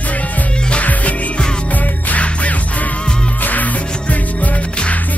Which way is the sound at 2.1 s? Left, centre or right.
Left.